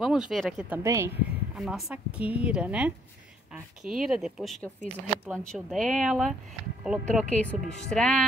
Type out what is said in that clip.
Vamos ver aqui também a nossa Kira, né? A Kira, depois que eu fiz o replantio dela, troquei substrato.